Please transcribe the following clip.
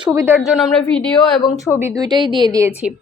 সুবিধার জন্য আমরা ভিডিও এবং ছবি দুইটাই দিয়ে দিয়েছি।